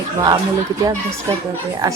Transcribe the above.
बा मुलं किती अभ्यास करतात ते.